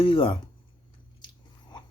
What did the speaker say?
여기가.